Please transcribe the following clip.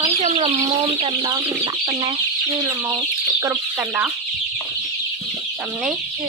ខ្ញុំល្មមតែម្ដងខ្ញុំដាក់ប៉ុណ្ណេះគឺល្មមគ្រប់តែម្ដងតាមនេះគឺ។